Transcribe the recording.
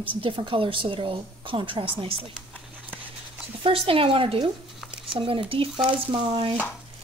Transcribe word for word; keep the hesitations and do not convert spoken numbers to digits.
Some different colors so that it'll contrast nicely. So the first thing I want to do is I'm going to defuzz my